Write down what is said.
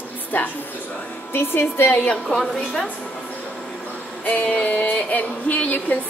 Stuff. This is the Yarkon River, and here you can